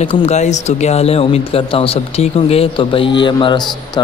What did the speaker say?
वालेकुम गाइस, तो क्या हाल है? उम्मीद करता हूँ सब ठीक होंगे। तो भाई ये हमारा।